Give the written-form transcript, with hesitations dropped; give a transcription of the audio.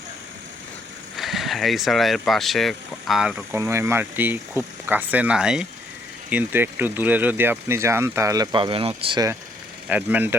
এছাড়া এর পাশে আর কোনো এমআরটি খুব কাছে নাই, কিন্তু একটু দূরে যদি আপনি যান তাহলে পাবেন হচ্ছে এডমন্টন।